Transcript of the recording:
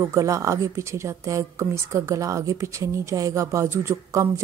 गला आगे पीछे जाता है, कमीज़ का गला आगे पीछे नहीं जाएगा, बाजू जो कम।